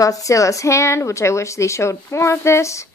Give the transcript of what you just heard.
Godzilla's hand, which I wish they showed more of this.